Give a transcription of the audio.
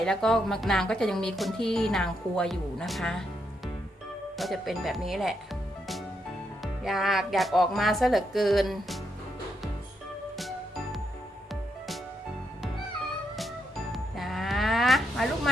แล้วก็นางก็จะยังมีคนที่นางกลัวอยู่นะคะ ก็จะเป็นแบบนี้แหละ อยากออกมาซะเหลือเกิน จ้า มาลูกมา